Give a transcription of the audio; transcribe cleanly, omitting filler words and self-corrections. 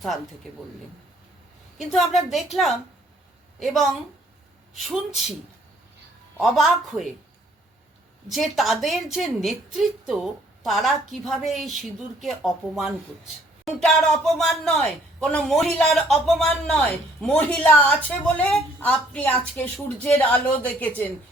স্থান থেকে বললেন। কিন্তু আমরা দেখলাম এবং শুনছি অবাক হয়ে যে তাদের যে নেতৃত্ব, তারা কিভাবে এই সিঁদুরকে অপমান করছে। তার অপমান নয়, কোনো মহিলার অপমান নয়। মহিলা আছে বলে আপনি আজকে সূর্যের আলো দেখেছেন।